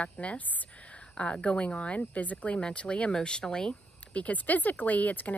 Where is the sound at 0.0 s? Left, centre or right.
Left.